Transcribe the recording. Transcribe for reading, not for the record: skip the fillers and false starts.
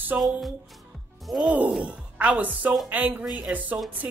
I was so angry and so ticked.